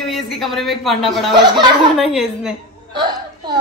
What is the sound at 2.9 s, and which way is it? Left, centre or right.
Speech, centre.